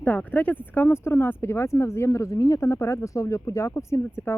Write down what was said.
Так, третя зацікавлена сторона сподівається на взаємне розуміння та наперед висловлює подяку всім зацікавленим.